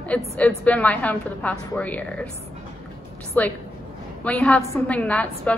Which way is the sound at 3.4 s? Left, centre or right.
Centre.